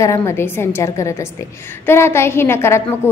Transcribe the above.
घरामध्ये संचार करत असते. तर आता ही नकारात्मक